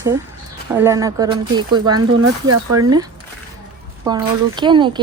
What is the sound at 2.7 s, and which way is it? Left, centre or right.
A woman's voice, centre.